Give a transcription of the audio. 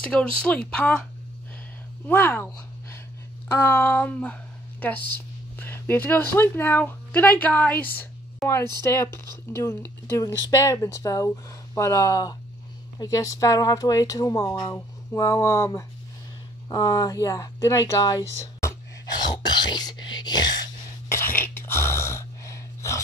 To go to sleep, huh? Well, guess we have to go to sleep now. Good night, guys. I want to stay up doing experiments though, but I guess that'll have to wait till tomorrow. Well, yeah. Good night, guys. Hello, guys. Yeah. Good night.